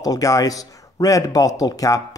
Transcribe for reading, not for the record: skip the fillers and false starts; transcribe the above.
Guys, red bottle cap.